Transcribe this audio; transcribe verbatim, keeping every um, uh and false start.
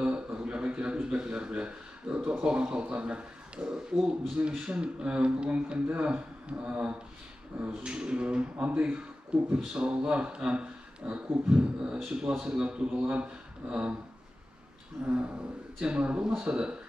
Уйларга кирәк үзбәкләр белән, калган халыклар белән. Ул безнең өчен бүгенге көндә андый күп сораулар һәм күп ситуацияләр тудырылган темалар булмаса да.